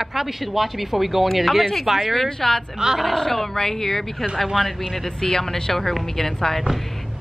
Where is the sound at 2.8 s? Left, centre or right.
Right.